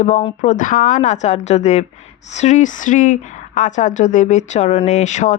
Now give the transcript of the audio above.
এবং প্রধান আচার্যদেব শ্রী শ্রী আচার্যদেবের চরণে।